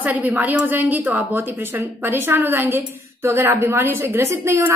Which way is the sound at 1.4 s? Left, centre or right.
Right.